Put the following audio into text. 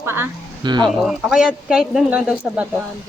Paa. Oo. O kaya kahit doon lang daw sa bato.